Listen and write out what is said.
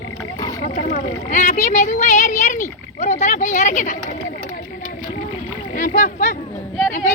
அப்படியே மெதுவா ஏறி ஏறி நீ ஒரு ஒருத்தரா போய் இறங்கிட்டான். போ போ. போய்.